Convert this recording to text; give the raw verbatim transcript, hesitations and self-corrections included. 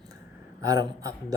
Aram akda.